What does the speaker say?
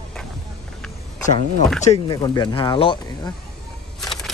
Trắng Ngọc Trinh lại còn biển Hà Nội nữa.